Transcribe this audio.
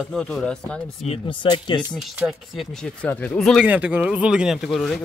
O'taverasiz. Qani, bismillah. 78. 78, 77 santimetr. Uzunligini ham ko'raveraylik, uzunligini ham ko'raveraylik.